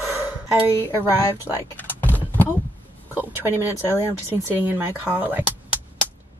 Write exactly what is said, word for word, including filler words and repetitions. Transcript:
I arrived like, oh, cool, twenty minutes early. I've just been sitting in my car like.